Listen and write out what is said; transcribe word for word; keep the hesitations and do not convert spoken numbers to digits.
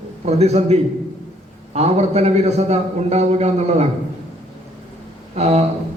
പ്രതിസന്ധി ആവർത്തന വിരസത ഉണ്ടാവുക എന്നുള്ളതാണ്. ആ,